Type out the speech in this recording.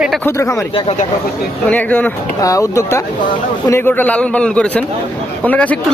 একটা ক্ষুদ্র খামারি, উনি একজন উদ্যোক্তা, উনি এই গরুটা লালন পালন করেছেন। ওনার কাছে একটু।